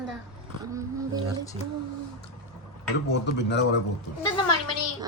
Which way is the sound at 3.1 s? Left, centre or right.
Left.